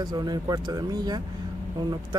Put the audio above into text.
o un cuarto de milla, o un octavo.